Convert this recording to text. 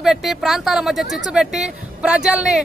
పెట్టి ప్రాంతాల మధ్య చిచ్చు పెట్టి ప్రజల్ని.